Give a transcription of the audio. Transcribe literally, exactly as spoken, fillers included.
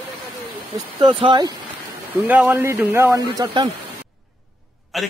यस्तो छ है, ढुङ्गा ओन्ली ढुङ्गा ओन्ली चट्टान। अरे।